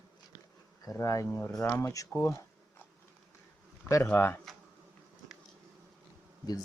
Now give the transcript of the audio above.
Крайню рамочку. Перга. Від